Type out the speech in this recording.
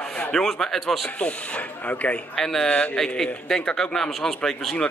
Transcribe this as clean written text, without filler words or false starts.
Jongens, maar het was top. Oké. En ik denk dat ik ook namens Hans spreek. We zien elkaar.